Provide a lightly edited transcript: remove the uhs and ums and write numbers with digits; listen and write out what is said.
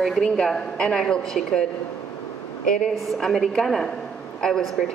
A gringa, and I hoped she could. "Eres americana," I whispered.